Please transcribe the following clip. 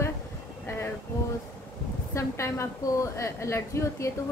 है वो some time आपको एलर्जी होती है तो वो।